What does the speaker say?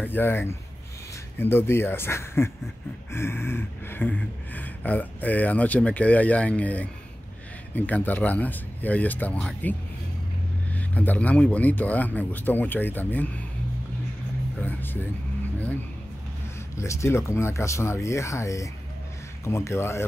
Ya en 2 días. Anoche me quedé allá en Cantarranas y hoy estamos aquí. Cantarranas muy bonito, ¿eh? Me gustó mucho ahí también. Sí, miren. El estilo como una casona vieja, como que va.